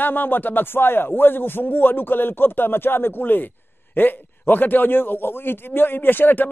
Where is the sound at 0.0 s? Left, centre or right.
Left.